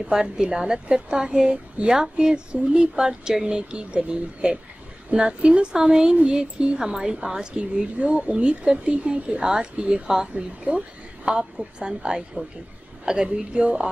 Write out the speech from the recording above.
पर दिलालत करता है या फिर सूली पर चढ़ने की दलील है। नाज़रीन सामईन, ये थी हमारी आज की वीडियो। उम्मीद करती हैं कि आज की ये ख़ास वीडियो आपको पसंद आई होगी। अगर वीडियो।